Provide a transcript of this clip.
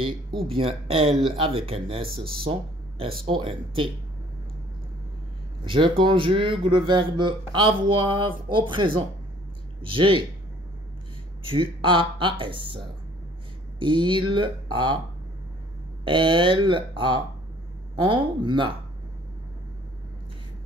Ou bien L avec un S sont SONT. Je conjugue le verbe avoir au présent. J'ai, tu as AS, il a, elle a, on a.